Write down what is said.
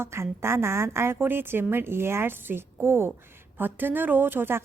간단한 알고리즘을 이해할 수 있고 버튼으로 조작.